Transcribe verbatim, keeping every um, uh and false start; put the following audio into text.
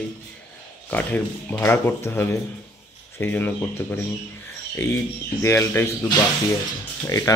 কাঠের ভাড়া করতে হবে, সেই জন্য করতে পারিনি। এই দেয়ালটাই শুধু বাকি আছে। এটা।